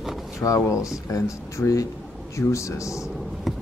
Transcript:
Trowels and 3 juices.